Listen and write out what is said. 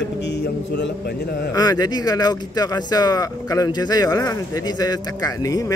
Pergi yang surau 8 je lah. Ha, jadi kalau kita rasa, kalau macam saya lah, jadi saya setakat ni.